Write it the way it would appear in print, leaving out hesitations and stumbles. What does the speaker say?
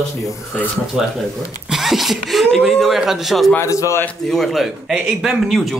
Nu op het feest, maar het is wel echt leuk hoor. Ik ben niet heel erg enthousiast, maar het is wel echt heel erg leuk. Hey, ik ben benieuwd, jongens.